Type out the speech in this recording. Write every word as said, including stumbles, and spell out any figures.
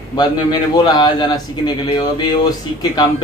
बाद में मैंने बोला हाँ जाना सीखने के लिए, अभी वो सीख के काम पे।